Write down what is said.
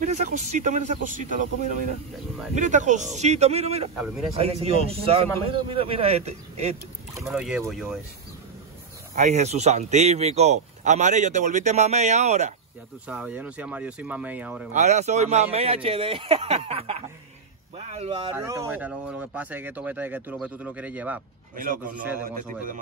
Mira esa cosita, loco, mira, mira. Mira esta cosita, mira, mira. Mira ese, Ay, Dios santo, mira, mira, mira este. Yo me lo llevo yo ese. Ay, Jesús santífico. Amarillo, te volviste mamey ahora. Ya tú sabes, yo no soy amarillo, soy mamey ahora. Ahora soy mamey HD. Bárbaro. Lo que pasa es que esto beta de que tú lo ves, tú te lo quieres llevar. Eso es lo que sucede con eso.